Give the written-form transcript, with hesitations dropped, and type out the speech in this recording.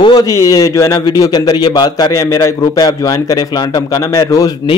रोज़ ही जो है ना वीडियो के अंदर ये बात कर रहे हैं, मेरा एक ग्रुप है आप ज्वाइन करें फलान टमकाना। मैं रोज़ नहीं।